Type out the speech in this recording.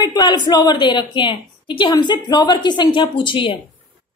12 flower they रखे हैं, ठीक है, हमसे फ्लावर की संख्या पूछी है।